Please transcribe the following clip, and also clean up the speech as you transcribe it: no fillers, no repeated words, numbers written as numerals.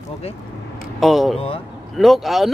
Okay. Oh, Noah. Look,